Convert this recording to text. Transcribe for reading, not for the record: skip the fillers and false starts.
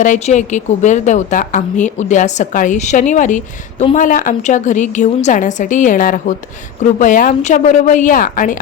करायची आहे की कुबेर देवता, आम्ही उद्या सकाळी शनिवारी तुम्हाला आमच्या घरी घेऊन जाण्यासाठी येणार आहोत, कृपया आमच्याबरोबर या आणि.